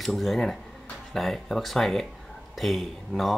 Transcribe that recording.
Xuống dưới này này. Đấy, các bác xoay ấy thì nó.